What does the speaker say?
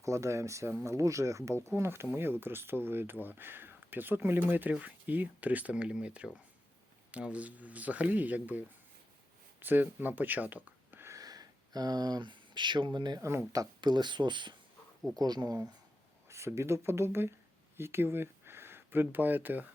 Вкладаємося на лоджіях, балконах, тому я використовую два: 500 мм і 300 мм. А взагалі, якби, це на початок. Що мене, ну так, пилосос у кожного собі до вподоби, який ви придбаєте.